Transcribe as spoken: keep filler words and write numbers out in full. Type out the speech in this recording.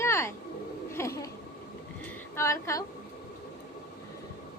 হয়। আবার খাও।